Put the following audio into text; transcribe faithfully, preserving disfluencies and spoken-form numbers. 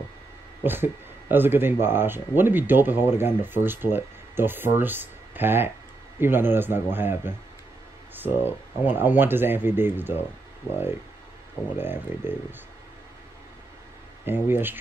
That's a good thing about auction. Wouldn't it be dope if I would have gotten the first play, the first pack? Even though I know that's not gonna happen. So I want, I want this Anthony Davis though. Like, I want the Anthony Davis. And we are.